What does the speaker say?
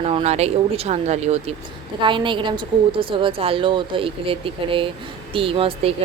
बनवणार आहे, एवढी छान झाली होती. तर काही नाही, इकडे आमचं कुहूचं सगळं चाललं होतं इकडे तिकडे, ती मस्त इकडे.